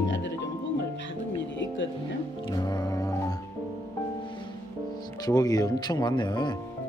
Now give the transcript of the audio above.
아들이 좀 호응을 받은 일이 있거든요. 아, 주걱이 엄청 많네요.